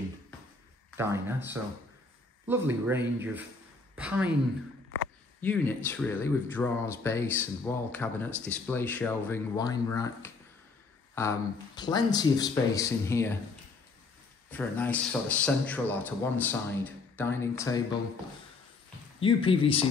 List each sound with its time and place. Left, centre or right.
0.9 s speech: centre
5.4 s speech: centre
14.5 s a man's voice: centre
19.1 s speech: centre